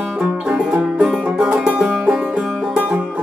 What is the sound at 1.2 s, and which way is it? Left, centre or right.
Music, right.